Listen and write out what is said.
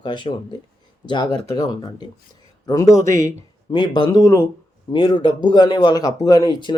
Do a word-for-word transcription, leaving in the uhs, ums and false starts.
అవకాశం ఉంది, జాగ్రత్తగా ఉండండి. రెండవది, మీ బంధువులు మీరు డబ్బు కానీ వాళ్ళకి అప్పు కానీ ఇచ్చిన.